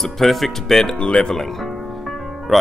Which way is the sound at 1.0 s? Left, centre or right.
Left.